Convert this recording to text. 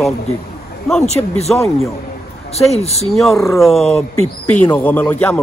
Soldi, non c'è bisogno. Se il signor Pippino, come lo chiamano,